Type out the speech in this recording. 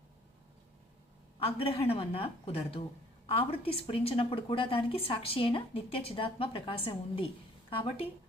అగ్రహణమన్నా కుదరదు. ఆవృత్తి స్ఫురించినప్పుడు కూడా దానికి సాక్షి అయిన నిత్య చిదాత్మ ప్రకాశం ఉంది. కాబట్టి.